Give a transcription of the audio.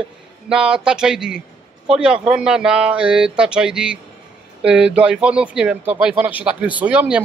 Na Touch ID. Folia ochronna na Touch ID do iPhone'ów. Nie wiem, to w iPhone'ach się tak rysują, nie?